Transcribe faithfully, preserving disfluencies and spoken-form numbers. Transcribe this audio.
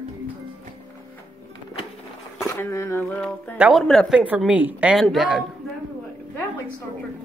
And then a little thing. That would have been a thing for me and Dad. No, that like, that like Star Trek.